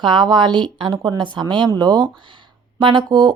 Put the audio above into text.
కావాలి అనుకున్న సమయంలో మనకు.